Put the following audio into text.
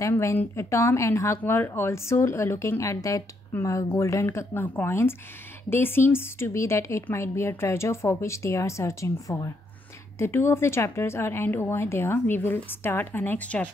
When Tom and Huck were also looking at that golden coins, they seems to be that it might be a treasure for which they are searching for. The two of the chapters are end over there. We will start a next chapter.